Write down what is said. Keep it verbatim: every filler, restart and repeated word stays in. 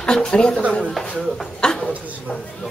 あ、ありがとうございます。あ。